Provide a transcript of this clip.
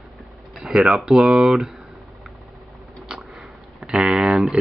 Hit upload, and